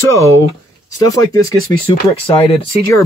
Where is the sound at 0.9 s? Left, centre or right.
Centre.